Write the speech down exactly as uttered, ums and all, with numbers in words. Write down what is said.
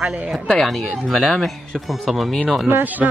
عليه. حتى يعني الملامح شوفهم مصممينه انه.